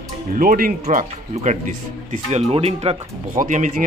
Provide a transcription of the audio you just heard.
Loading truck, look at this, this is a loading truck, बहुत ही amazing है।